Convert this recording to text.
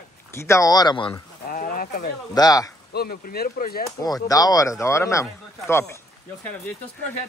Que da hora, mano. Caraca, velho. Dá. Ô, meu primeiro projeto. Pô, da hora mesmo. Top. E eu quero ver teus projetos.